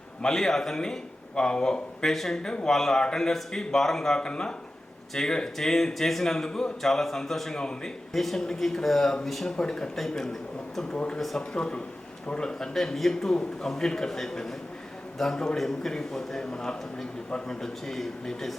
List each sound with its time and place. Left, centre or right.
0.2 s a man's voice: centre
2.4 s a man's voice: centre
8.1 s a man's voice: centre
10.9 s speech: left
11.2 s speech: centre
11.5 s a man's voice: centre